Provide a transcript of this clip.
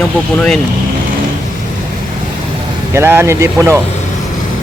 Yung pupunuin. Kailangan hindi puno.